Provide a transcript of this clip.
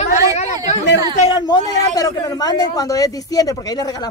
Me gusta ir al MoneyGram, pero que me lo manden cuando es diciembre, porque ahí le regalan.